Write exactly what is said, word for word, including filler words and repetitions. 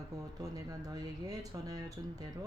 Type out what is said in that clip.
또 내가 너희에게 전하여 준 대로.